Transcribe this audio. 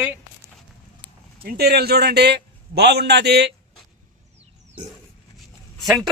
Interior చూడండి, బాగున్నది. Central.